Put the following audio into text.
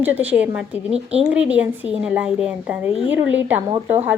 ಜೊತೆ ಶೇರ್ ಮಾಡ್ತಿದ್ದೀನಿ. ಇಂಗ್ರೀಡಿಯೆಂಟ್ಸ್ ಏನೆಲ್ಲ ಇದೆ ಅಂತಂದರೆ ಈರುಳ್ಳಿ, ಟೊಮೊಟೊ.